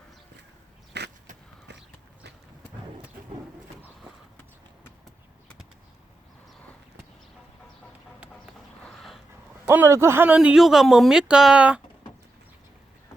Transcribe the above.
오늘 그 하는 이유가 뭡니까?